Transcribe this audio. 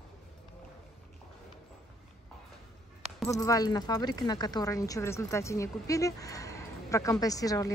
Побывали на фабрике, на которой ничего в результате не купили. Прокомпостировали.